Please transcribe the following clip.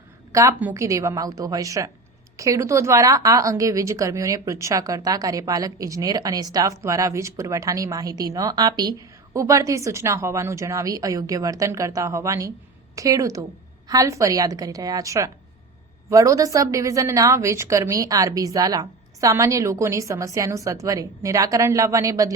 કાપ મૂકી દેવામાં આવતો હોય છે. ખેડૂતો દ્વારા આ અંગે વીજ કર્મીઓને પૃચ્છા કરતા કાર્યપાલક ઇજનેર અને સ્ટાફ દ્વારા વીજ પુરવઠાની માહિતી ન આપી ઉપરથી સૂચના હોવાનું જણાવી અયોગ્ય વર્તન કરતા હોવાની ખેડૂતો હાલ ફરિયાદ કરી રહ્યા છે. વડોદ સબ ડિવિઝનના વીજકર્મી આરબી ઝાલા સામાન્ય લોકોની સમસ્યાનું સત્વરે નિરાકરણ લાવવાને બદલે.